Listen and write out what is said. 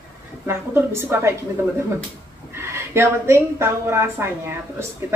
Nah, aku tuh lebih suka kayak gini teman-teman. Yang penting tahu rasanya, terus kita